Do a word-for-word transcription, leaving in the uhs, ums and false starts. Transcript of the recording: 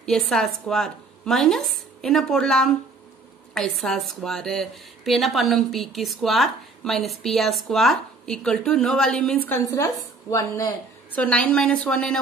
S R square minus என்ன போடலாம்? SR square. இப்போ என்ன பண்ணும்? P Q square minus P R square equal to no value means considers ஒன்னு. So nine minus one என்ன?